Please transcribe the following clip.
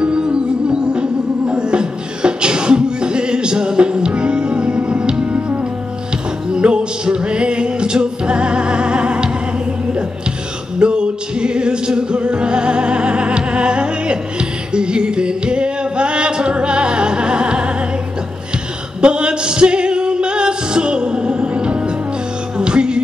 Truth is I'm weak, no strength to fight, no tears to cry, even if I tried. But still my soul.